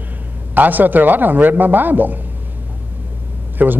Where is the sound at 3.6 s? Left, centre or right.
Right.